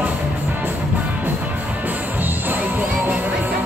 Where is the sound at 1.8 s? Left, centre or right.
Right.